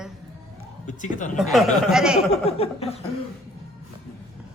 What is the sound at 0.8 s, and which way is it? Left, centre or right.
Speech, left.